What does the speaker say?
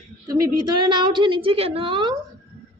তুমি ভিতরে না উঠে নিচে কেন?